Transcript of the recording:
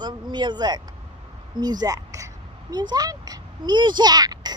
Of music. Music. Music? Music!